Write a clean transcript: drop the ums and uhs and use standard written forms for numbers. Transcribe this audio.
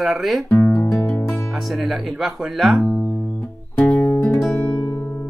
A re, hacen el bajo en la.